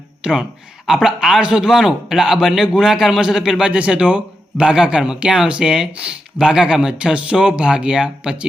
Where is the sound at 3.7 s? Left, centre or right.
Right.